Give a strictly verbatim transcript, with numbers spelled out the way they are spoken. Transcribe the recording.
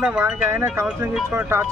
వానికి ఆయన కౌన్సిలింగ్ ఇచ్చుకొని టార్చర్.